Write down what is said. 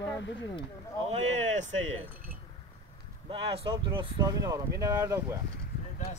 آقای سید، من اعصاب درست حسابی نارم. اینه وردا بوا.